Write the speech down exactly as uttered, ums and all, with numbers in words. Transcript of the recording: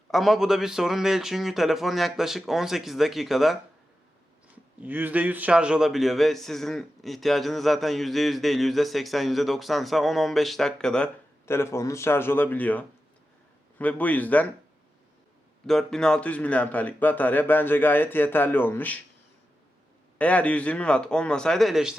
Ama bu da bir sorun değil çünkü telefon yaklaşık on sekiz dakikada yüzde yüz şarj olabiliyor ve sizin ihtiyacınız zaten yüzde yüz değil, yüzde seksen, yüzde doksan ise on on beş dakikada telefonunuz şarj olabiliyor. Ve bu yüzden dört bin altı yüz miliamperlik batarya bence gayet yeterli olmuş. Eğer yüz yirmi watt olmasaydı eleştirebilirdim.